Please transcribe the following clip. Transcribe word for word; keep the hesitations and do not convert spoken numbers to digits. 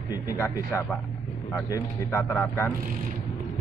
Di tingkat desa, Pak Hakim, kita terapkan.